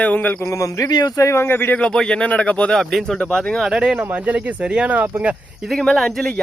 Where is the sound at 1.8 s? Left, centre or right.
Centre.